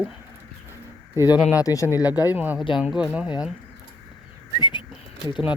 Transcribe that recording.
Dito na natin siya nilagay, mga kajanggo, no? Ayan. Dito na.